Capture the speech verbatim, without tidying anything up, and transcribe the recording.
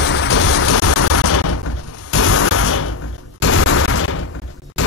(no speech)